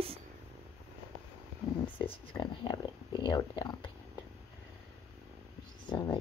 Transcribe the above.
And Sissy's going to have it real down pat. So they